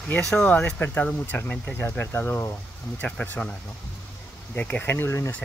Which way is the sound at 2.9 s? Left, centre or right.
Centre.